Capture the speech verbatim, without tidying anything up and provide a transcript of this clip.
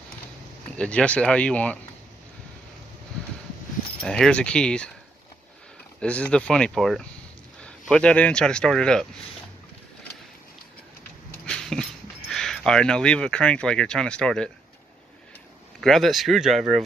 Adjust it how you want. And here's the keys. This is the funny part. Put that in, try to start it up. All right, now leave it cranked like you're trying to start it. Grab that screwdriver over.